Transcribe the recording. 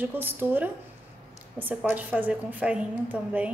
De costura, você pode fazer com ferrinho também.